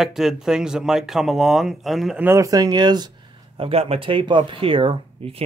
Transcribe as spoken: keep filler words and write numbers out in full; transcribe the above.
Things that might come along. And another thing is, I've got my tape up here. You can't.